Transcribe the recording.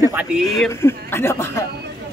Ada Pak Dir, ada Pak.